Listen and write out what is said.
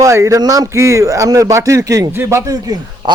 ভাই, এটার নাম কি আপনার বাটির কিং? জি, বাটির কিং।